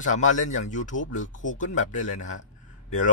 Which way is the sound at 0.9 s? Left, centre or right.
Left.